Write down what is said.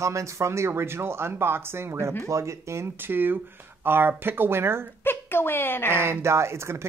Comments from the original unboxing. We're going to plug it into our pick a winner. Pick a winner. And it's going to pick